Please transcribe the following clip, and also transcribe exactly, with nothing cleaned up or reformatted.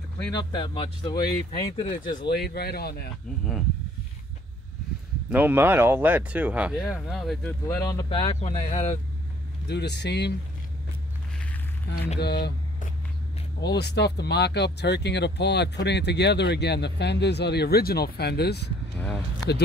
To clean up that much. The way he painted it, it just laid right on there. Mm-hmm. No mud, all lead too, huh? Yeah, no, they did lead on the back when they had to do the seam. And uh, all the stuff, the mock-up, turking it apart, putting it together again. The fenders are the original fenders. Wow. The